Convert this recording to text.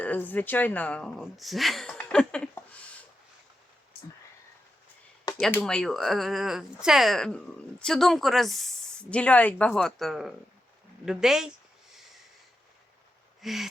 Звичайно, от, я думаю, цю думку розділяють багато людей.